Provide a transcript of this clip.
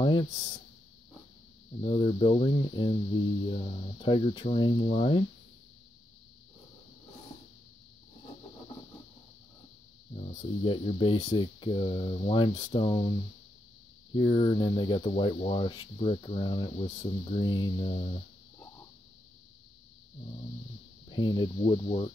Alliance, another building in the Tiger Terrain line. So you got your basic limestone here, and then they got the whitewashed brick around it with some green painted woodwork.